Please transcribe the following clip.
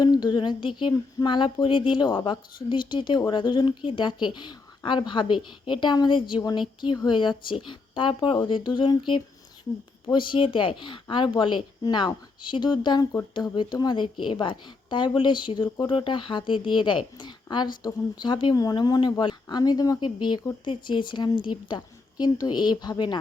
দুজনের দিকে মালা পরিয়ে দিলে অবাক দৃষ্টিতে ওরা দুজনকে দেখে আর ভাবে এটা আমাদের জীবনে কি হয়ে যাচ্ছে। তারপর ওদের দুজনকে বসিয়ে দেয় আর বলে, নাও সিঁদুর দান করতে হবে তোমাদেরকে এবার। তাই বলে সিঁদুর কৌটোটা হাতে দিয়ে দেয়। আর তখন ঝাঁপি মনে মনে বলে, আমি তোমাকে বিয়ে করতে চেয়েছিলাম দীপদা, কিন্তু এইভাবে না।